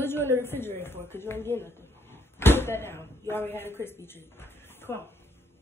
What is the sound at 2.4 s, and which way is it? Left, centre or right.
Speech, centre.